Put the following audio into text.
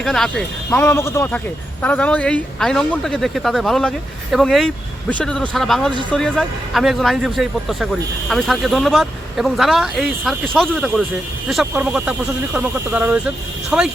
এখানে আসে, মামলা মোকদ্দমা থাকে, তারা যেন এই আইন অঙ্গনটাকে দেখে তাদের ভালো লাগে এবং এই বিষয়টা যেন সারা বাংলাদেশে ছড়িয়ে যায়। আমি একজন আইনজীবী হিসেবে প্রত্যাশা করি। আমি স্যারকে ধন্যবাদ এবং যারা এই স্যারকে সহযোগিতা করেছে, যেসব কর্মকর্তা, প্রশাসনিক কর্মকর্তা যারা রয়েছেন সবাই।